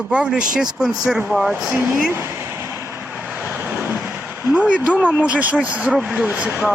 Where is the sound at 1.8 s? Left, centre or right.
Right.